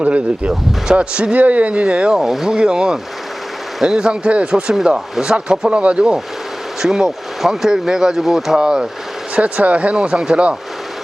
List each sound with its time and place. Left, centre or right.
0.0 s speech: right
2.1 s speech: centre; by 6.1 s right
6.8 s speech: centre
8.5 s speech: centre
9.3 s speech: right